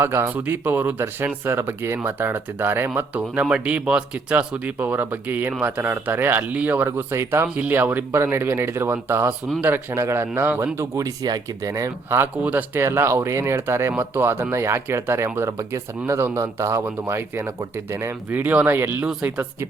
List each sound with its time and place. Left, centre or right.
0.0 s speech: right
7.5 s speech: right
12.0 s speech: right